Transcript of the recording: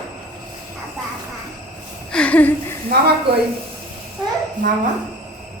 মামা কই? মামা।